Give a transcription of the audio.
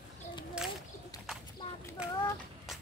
Babbo.